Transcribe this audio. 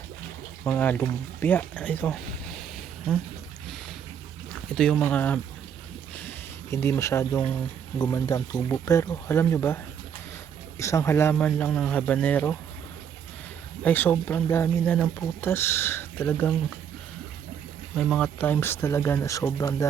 Mga lumpia. Ito. Ito yung mga hindi masyadong gumanda ang tubo. Pero alam nyo ba, isang halaman lang ng habanero ay sobrang dami na ng prutas. Talagang may mga times talaga na sobrang dami.